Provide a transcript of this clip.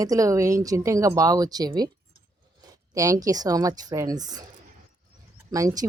నేతిలో వేయించింటే ఇంకా బాగా వచ్చేవి. Thank you so much friends. మంచి.